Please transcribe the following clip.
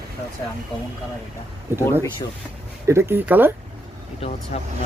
এটা হচ্ছে uncommon colour, এটা এটা না? গোল্ড। এটা কি কালার? এটা হচ্ছে আপনার।